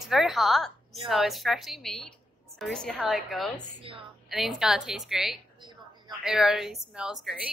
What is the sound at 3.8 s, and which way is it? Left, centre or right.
Speech, right.